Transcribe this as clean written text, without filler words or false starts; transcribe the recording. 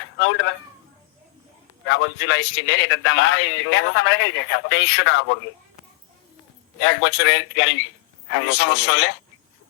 Double চুলা স্টিলের, এটার দাম 2300 টাকা পড়বে, এক বছরের গ্যারেন্টি। কোনো সমস্যা হলে।